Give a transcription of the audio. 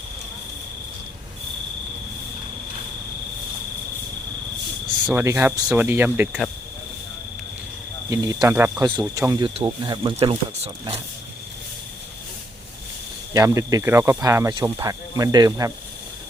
สวัสดีครับ สวัสดียามดึกครับ ยินดีต้อนรับเข้าสู่ช่อง YouTube นะครับเมืองตะลุงผักสดนะครับ ยามดึกๆเราก็พามาชมผักเหมือนเดิมครับ